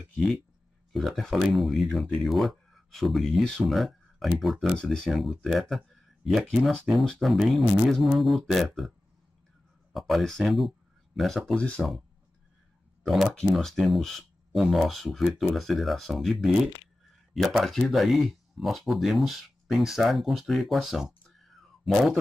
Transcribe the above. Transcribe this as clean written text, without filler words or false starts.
Aqui, que eu já até falei num vídeo anterior sobre isso, né? A importância desse ângulo θ. E aqui nós temos também o mesmo ângulo θ aparecendo nessa posição. Então aqui nós temos o nosso vetor aceleração de B, e a partir daí nós podemos pensar em construir equação. Uma outra